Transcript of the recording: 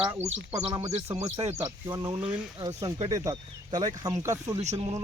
ऊस उत्पादनामध्ये समस्या येतात किंवा नवनवीन संकट येतात, त्याला एक हमखास सोल्युशन म्हणून.